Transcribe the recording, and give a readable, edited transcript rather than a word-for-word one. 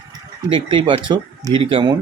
দেখতেই পাচ্ছ ভিড় কেমন।